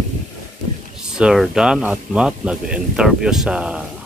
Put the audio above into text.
Sir Dan at Matt nag-interview sa